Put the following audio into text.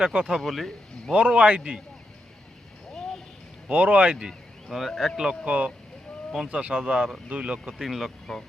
একটা কথা বলি, বড় আইডি, বড় আইডি মানে 1,50,000, 2 লক্ষ, 3 লক্ষ।